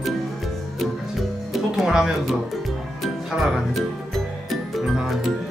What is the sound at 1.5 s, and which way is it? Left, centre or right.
Music, centre.